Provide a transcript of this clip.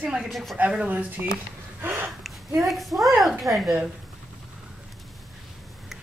Seemed like it took forever to lose teeth. He like smiled, kind of.